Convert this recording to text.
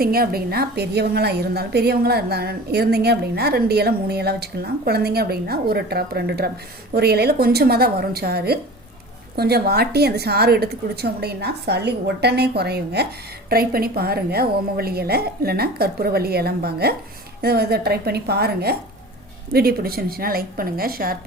அப்படின்னா பெரியவங்களாக இருந்தீங்க அப்படின்னா 2 இலை 3 இலை வச்சுக்கலாம். குழந்தைங்க அப்படின்னா ஒரு ட்ராப் 2 ட்ராப். ஒரு இலையில கொஞ்சமாக தான் வரும் சாறு. கொஞ்சம் வாட்டி அந்த சாறு எடுத்து குடித்தோம் அப்படின்னா சளி உடனே குறையுங்க. ட்ரை பண்ணி பாருங்கள். ஓமவல்லி இலை இல்லைன்னா கற்பூரவள்ளி இலைம்பாங்க. இதை ட்ரை பண்ணி பாருங்கள். வீடியோ பிடிச்சிருந்துச்சுன்னா லைக் பண்ணுங்கள், ஷேர்.